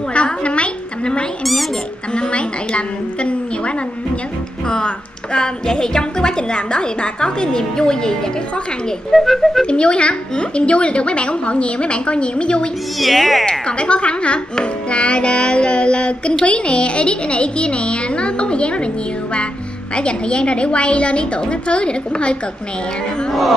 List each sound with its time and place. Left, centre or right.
0.1 s a woman's voice: left
1.4 s speech: centre
2.1 s a woman's voice: left
4.6 s a woman's voice: left
9.1 s speech: centre
9.7 s a woman's voice: left
13.0 s speech: centre
13.5 s a woman's voice: left
20.0 s a woman's voice: left